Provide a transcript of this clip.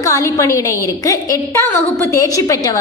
காலி பணியிடம் இருக்கு. 8ஆம் வகுப்பு தேர்ச்சி பெற்றவங்க.